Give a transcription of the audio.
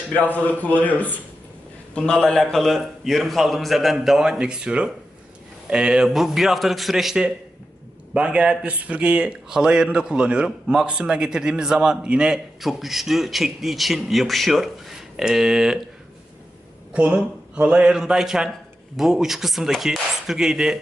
Bir haftadır kullanıyoruz. Bunlarla alakalı yarım kaldığımız yerden devam etmek istiyorum. Bu bir haftalık süreçte ben genellikle süpürgeyi halı ayarında kullanıyorum. Maksimuma getirdiğimiz zaman yine çok güçlü çektiği için yapışıyor. Konum halı ayarındayken bu uç kısımdaki süpürgeyi de